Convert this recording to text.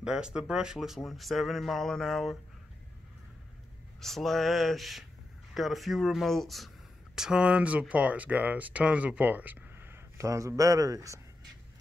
That's the brushless one, 70 mile an hour. Slash, got a few remotes, tons of parts, guys, tons of parts, tons of batteries.